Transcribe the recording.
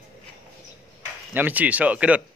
Nhà mình chỉ sợ cái đợt.